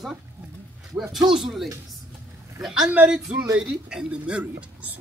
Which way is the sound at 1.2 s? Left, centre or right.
Centre.